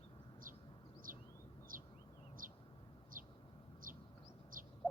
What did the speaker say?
(no speech)